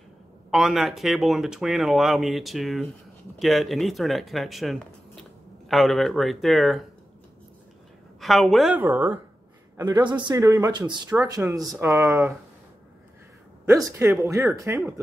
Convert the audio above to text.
on that cable in between and allow me to get an Ethernet connection out of it right there. However, and there doesn't seem to be much instructions, this cable here came with the